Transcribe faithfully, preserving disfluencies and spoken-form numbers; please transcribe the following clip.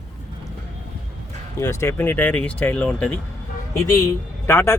ఇక stepney tyre ఈ స్టైల్లో ఉంటుంది. ఇది టాటా.